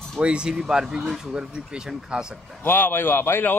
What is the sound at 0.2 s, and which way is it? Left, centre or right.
Speech, centre.